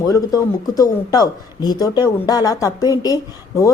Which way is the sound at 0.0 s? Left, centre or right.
Centre.